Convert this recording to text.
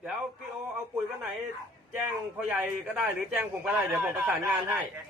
เดี๋ยวพี่โอเอาปุ๋ยวันไหน แจ้งพ่อใหญ่ก็ได้หรือแจ้งผมก็ได้เดี๋ยวผมประสานงานให้